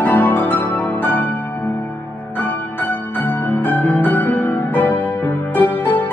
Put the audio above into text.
(no speech)